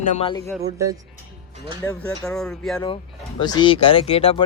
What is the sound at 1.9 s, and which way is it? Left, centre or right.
Speech, centre.